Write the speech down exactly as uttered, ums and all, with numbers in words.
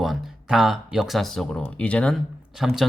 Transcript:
다 역사 속으로. 이제는 삼천.